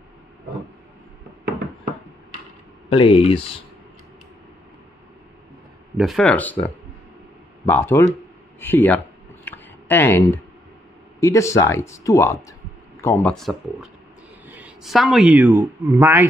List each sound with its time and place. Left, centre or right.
2.9 s speech: left
5.9 s speech: centre
8.5 s a sound: centre
11.1 s a man's voice: centre